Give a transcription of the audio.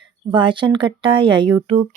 वाचनकट्टा या यूट्यूब.